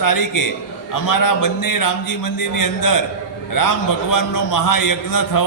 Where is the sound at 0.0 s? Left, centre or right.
Left.